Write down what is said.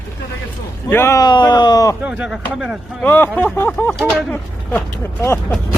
야. 형, 잠깐 카메라 좀.